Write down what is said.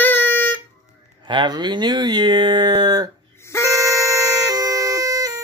Happy New Year!